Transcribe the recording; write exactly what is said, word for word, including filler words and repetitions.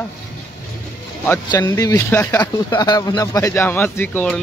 और चंडी भी लगा हुआ है अपना पैजामा सिकोड़ने।